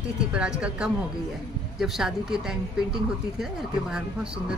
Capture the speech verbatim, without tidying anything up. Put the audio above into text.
थी पर आजकल कम हो गई है। जब शादी के टाइम पेंटिंग होती थी ना घर के बाहर, बहुत सुंदर।